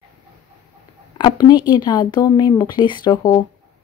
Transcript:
अपने इरादों में मुखलिस रहो।